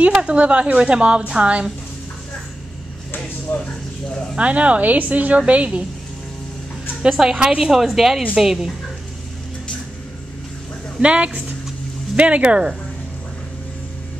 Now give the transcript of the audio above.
You have to live out here with him all the time. Ace loves it. Shut up. I know, Ace is your baby. Just like Heidi Ho is Daddy's baby. Next, vinegar.